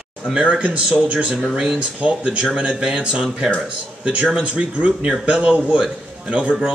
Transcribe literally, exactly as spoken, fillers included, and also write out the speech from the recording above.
American soldiers and Marines halt the German advance on Paris. The Germans regroup near Belleau Wood, an overgrown